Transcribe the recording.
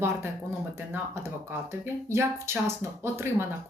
Варто економити на адвокатові, як вчасно отримана.